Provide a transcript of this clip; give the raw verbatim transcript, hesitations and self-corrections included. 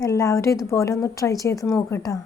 എല്ലാവരും ഇതുപോലെ ഒന്ന് ട്രൈ ചെയ്ത് നോക്കട്ടോ.